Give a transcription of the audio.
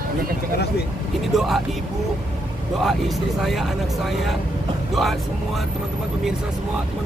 Ini doa ibu, doa istri saya, anak saya, doa semua teman-teman pemirsa, semua teman.